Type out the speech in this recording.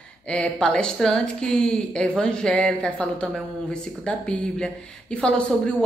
Palestrante que é evangélica, falou também um versículo da Bíblia e falou sobre o